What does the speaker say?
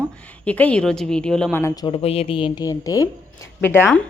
ఇక ఈరోజు వీడియోలో మనం చూడబోయేది ఏంటి అంటే, బిడ్డ.